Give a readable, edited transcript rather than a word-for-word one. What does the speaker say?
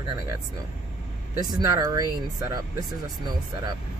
We're gonna get snow. This is not a rain setup. This is a snow setup.